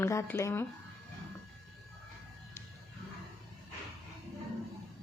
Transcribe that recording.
घातलं आहे मी.